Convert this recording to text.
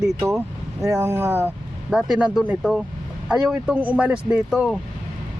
Dito, yung dati nandun ito. Ayaw itong umalis dito.